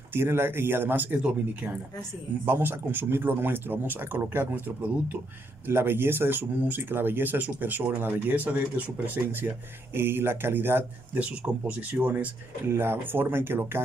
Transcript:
Y además es dominicana. Así es. Vamos a consumir lo nuestro, vamos a colocar nuestro producto, la belleza de su música, la belleza de su persona, la belleza de su presencia y la calidad de sus composiciones, la forma en que lo canta.